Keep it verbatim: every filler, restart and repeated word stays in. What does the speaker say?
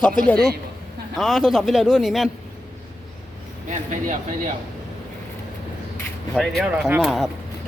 สอบไฟเลี้ยวดู อ๋อทดสอบไฟเลี้ยวดูนี่แม่น แม่นไฟเดียวไฟเดียว ครับ ไฟเลี้ยวเหรอครับ ข้างหน้าครับ